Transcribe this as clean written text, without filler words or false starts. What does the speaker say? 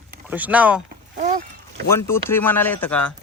कृष्णा, 1 2 3 म्हणायला येतं का?